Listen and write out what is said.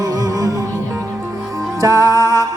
จาก